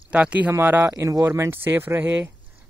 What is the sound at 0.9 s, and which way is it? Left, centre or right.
Speech, right.